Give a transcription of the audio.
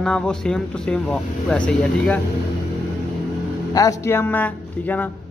ना, वो same to same वैसे ही है, ठीक है। STM है, ठीक है ना।